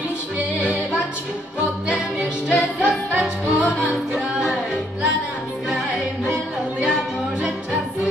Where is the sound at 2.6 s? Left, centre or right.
Centre.